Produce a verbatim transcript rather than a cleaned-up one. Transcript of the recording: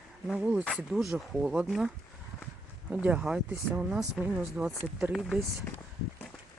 На вулиці дуже холодно. Одягайтеся, у нас мінус двадцять три десь.